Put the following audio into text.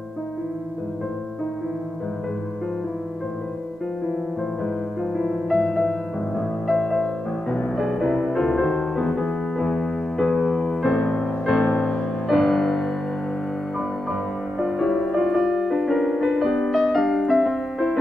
(no speech)